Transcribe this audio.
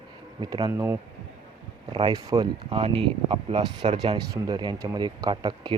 मित्रांनो, रायफल आणि आपला सर्जा आणि सुंदर यांच्यामध्ये काटाकीर.